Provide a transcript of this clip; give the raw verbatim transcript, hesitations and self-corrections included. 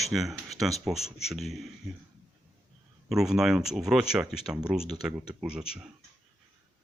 Właśnie w ten sposób, czyli równając uwrocia, jakieś tam bruzdy, tego typu rzeczy.